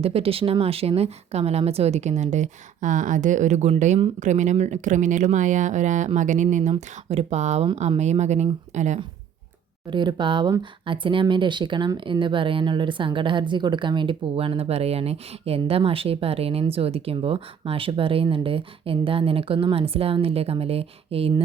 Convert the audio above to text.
എന്ത് പെറ്റീഷനാ മാഷേന്ന് കമലാമ്മ ചോദിക്കുന്നുണ്ട്. അത് ഒരു ഗുണ്ടയും ക്രിമിനലുമായ ഒരു മകനിൽ നിന്നും ഒരു പാവം അമ്മയും മകനും അല്ല ഒരു പാവം അച്ഛനെ അമ്മയും രക്ഷിക്കണം എന്ന് പറയാനുള്ളൊരു സങ്കട ഹർജി കൊടുക്കാൻ വേണ്ടി പോവുകയാണെന്ന് പറയുകയാണ്. എന്താ മാഷേ പറയണേന്ന് ചോദിക്കുമ്പോൾ മാഷ് പറയുന്നുണ്ട്, എന്താ നിനക്കൊന്നും മനസ്സിലാവുന്നില്ലേ കമലേ? ഇന്ന്.